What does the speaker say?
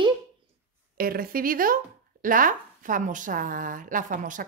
He recibido la famosa.